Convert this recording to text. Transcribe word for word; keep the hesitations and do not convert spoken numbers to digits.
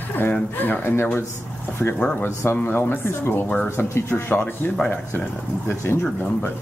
And you know, and there was, I forget where it was, some elementary school where some teacher shot a kid by accident. And it's injured them, but.